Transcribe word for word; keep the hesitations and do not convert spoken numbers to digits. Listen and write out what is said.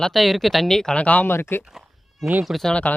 நல்லா தான் இருக்குது தண்ணி, கலங்காமல் இருக்குது. மீன் பிடிச்சனால கலங்க.